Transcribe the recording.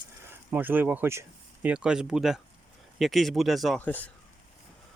Можливо, хоч якийсь буде захист.